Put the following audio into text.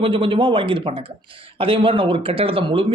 கொஞ்சம் கொஞ்சமாக வாங்கி இது பண்ணுங்க. அதே மாதிரி நான் ஒரு கட்டடத்தை முழுமையாக.